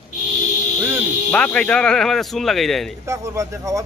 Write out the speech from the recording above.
বুঝলি? ভাত খাইতা পাররা না, আমাদের চুন লাগাই দেয়নি। কিতা করবা, তে খাওয়া